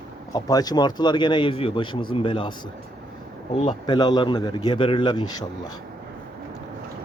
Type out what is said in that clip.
Apache martılar gene geziyor, başımızın belası. Allah belalarını verir, geberirler inşallah.